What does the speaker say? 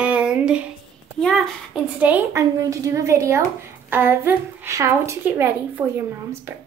And today I'm going to do a video of how to get ready for your mom's birthday.